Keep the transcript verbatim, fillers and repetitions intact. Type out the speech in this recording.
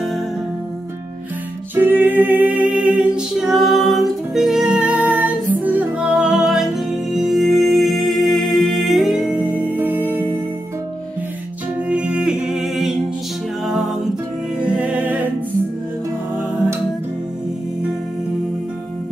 尽享天赐安宁，尽享天赐安宁。